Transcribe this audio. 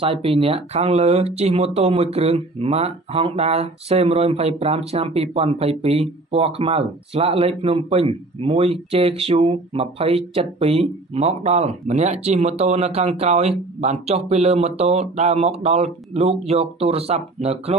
័យ2នាក់ខាងលើជិះម៉ូតូមួយគ្រឿងម៉ាក Honda C125 ឆ្នាំ2022ពណ៌ខ្មៅស្លាកលេខភ្នំពេញ 1JQ 2072មកដល់ម្នាក់ជិះម៉ូតូនៅខាងក្រោយបានចុះពីលើម៉ូតូដើរមកដល់លូកយកទូរស័ព្ទនៅក្នុង។